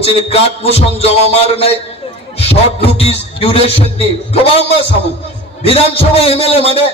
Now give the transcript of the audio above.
Chini cut motion joma ma rwnai, short notice duration ni kwbangma samung. Bidhan Sabha MLA mane.